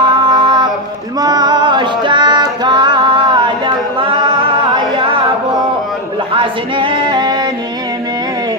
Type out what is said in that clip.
المشتكى لله يا أبو الحسنين.